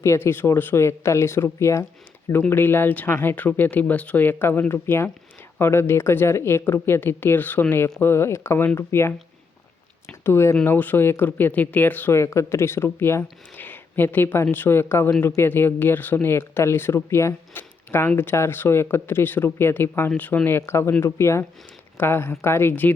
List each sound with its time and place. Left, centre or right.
0.0 s speech: left
2.5 s speech: left
10.2 s speech: left
12.1 s speech: left
13.7 s a sound: left
14.5 s speech: left